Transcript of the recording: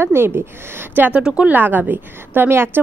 নেবে, যতটুকু লাগাবে। তো আমি 1 চামচ।